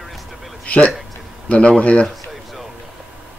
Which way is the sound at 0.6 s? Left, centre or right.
Left.